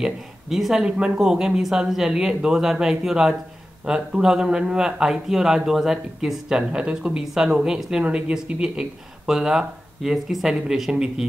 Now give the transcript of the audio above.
है। 20 साल हिटमैन को हो गए, 20 साल से चल रही है। 2000 में आई थी और आज 2001 में आई थी और आज 2021 चल रहा है, तो इसको 20 साल हो गए, इसलिए उन्होंने ये इसकी भी एक बहुत ज़्यादा ये इसकी सेलिब्रेशन भी थी।